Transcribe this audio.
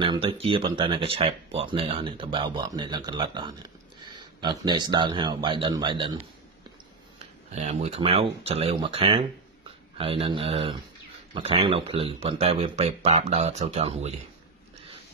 នាំទៅជាប៉ុន្តែនៅកឆែបពណ៌ភ្នែកអស់នេះតបៅបកភ្នែកឡើងកលិតអស់នេះដល់ភ្នែកស្ដើងហៅ Biden Biden ហើយអាមួយខ្មៅចលេវមកខាងហើយនឹងអឺមកខាងនៅភ្លឺប៉ុន្តែវាពេប៉ាបដើរអត់សូវចង់រួចទេ។